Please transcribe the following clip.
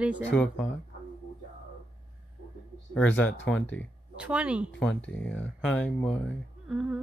Is it? 2 o'clock? Or is that 20? 20. 20, yeah. Hi, moi.